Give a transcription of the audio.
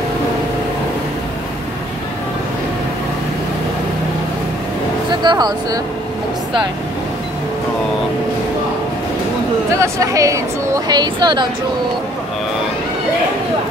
这个好吃，목살。哦。这个是黑猪，黑色的猪。